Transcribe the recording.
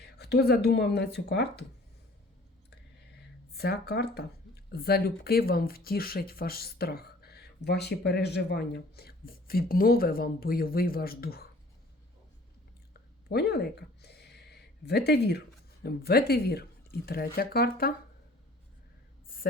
Хто задумав на цю карту? Ця карта залюбки вам втішить ваш страх, ваші переживання, віднове вам бойовий ваш дух. Поняли яка? Ветивір. Ветивір. І третя карта. Це